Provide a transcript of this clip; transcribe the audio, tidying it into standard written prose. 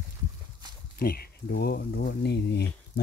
นี่ดูนี่